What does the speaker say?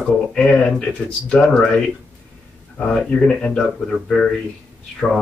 And if it's done right, you're going to end up with a very strong.